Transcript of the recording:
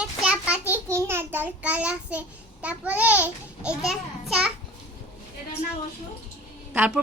চাপাতি কিনা দরকার আছে। তারপরে এটা চা। তারপর।